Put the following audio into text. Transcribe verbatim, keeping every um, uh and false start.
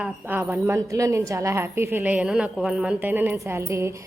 ఆ వన్ మంత్లో నేను చాలా హ్యాపీ ఫీల్ అయ్యాను. నాకు వన్ మంత్ అయినా నేను శాలరీ.